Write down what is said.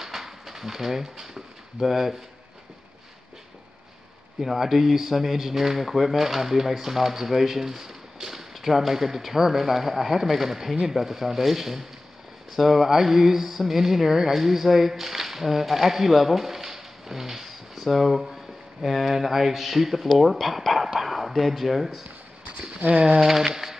Okay, but you know, I do use some engineering equipment. I do make some observations to try and make a determine. I have to make an opinion about the foundation. So I use some engineering. I use a AccuLevel. And I shoot the floor, pow, pow, pow, dead jokes. And